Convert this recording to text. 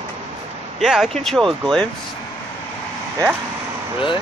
Yeah, I can show a glimpse. Yeah? Really?